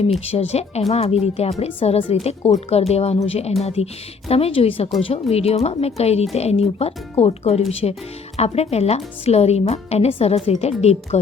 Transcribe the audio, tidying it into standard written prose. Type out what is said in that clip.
Mixer છે એમાં આવી રીતે આપણે સરસ રીતે કોટ કરી દેવાનું છે. એનાથી તમે જોઈ શકો છો વિડીયોમાં મેં કઈ રીતે એની ઉપર કોટ કર્યું છે. આપણે પહેલાં સ્લરીમાં એને સરસ રીતે ડીપ કરી.